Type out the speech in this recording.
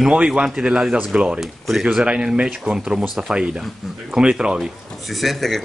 Nuovi guanti dell'Adidas Glory, quelli che userai nel match contro Mustafa Ida. Come li trovi? Si sente che